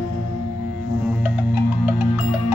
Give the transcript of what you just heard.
(no speech)